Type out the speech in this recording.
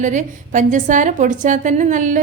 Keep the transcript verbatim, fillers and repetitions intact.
നല്ലൊരു പഞ്ചസാര പൊടിച്ചാൽ തന്നെ നല്ല.